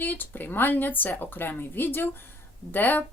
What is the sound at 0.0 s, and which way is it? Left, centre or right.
Speech, left.